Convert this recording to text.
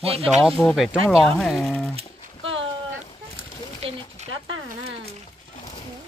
Đó vô về trong lò hay. Có.